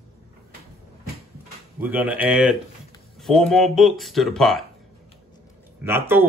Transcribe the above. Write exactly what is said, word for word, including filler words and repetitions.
We're gonna add four more books to the pot. Not Thor.